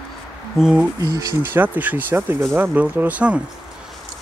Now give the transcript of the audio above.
Ну и в 70-е, 60-е годы было то же самое.